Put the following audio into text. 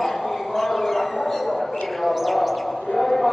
ایمان و رحمت.